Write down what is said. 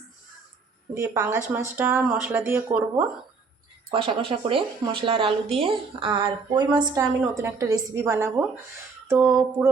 দিয়ে পাঙ্গাস মাছটা মশলা দিয়ে করব, কষা কষা করে মশলা আর আলু দিয়ে। আর কই মাছটা আমি নতুন একটা রেসিপি বানাবো। তো পুরো।